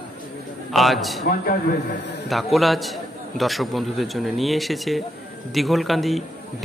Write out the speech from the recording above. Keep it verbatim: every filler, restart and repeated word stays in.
আজ দা কোলাজ দর্শক বন্ধুদের জন্য নিয়ে এসেছে দিঘলকান্দি।